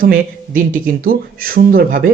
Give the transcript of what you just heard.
দিনটি কিন্তু সুন্দরভাবে।